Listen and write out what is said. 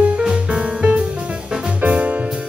(no speech)